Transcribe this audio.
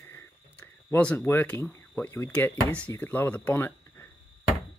Wasn't working, what you would get is you could lower the bonnet.